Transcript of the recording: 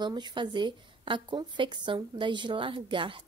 Vamos fazer a confecção das lagartas.